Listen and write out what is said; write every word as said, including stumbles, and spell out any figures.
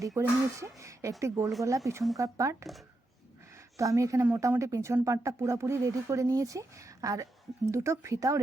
করে নিয়েছি, একটি গোল গলা পিছনকার পার্ট। তো আমি এখানে মোটামুটি পিছন পার্টটা পুরোপুরি রেডি করে নিয়েছি আর দুটো ফিতাও।